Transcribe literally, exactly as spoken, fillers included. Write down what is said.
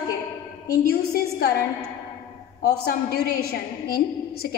Induces current of some duration in second.